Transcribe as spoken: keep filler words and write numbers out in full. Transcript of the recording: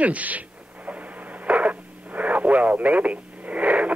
Well, maybe.